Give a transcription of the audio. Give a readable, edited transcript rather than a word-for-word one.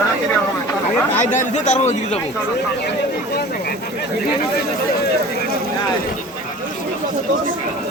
তারপর ওইদিকে যাবো।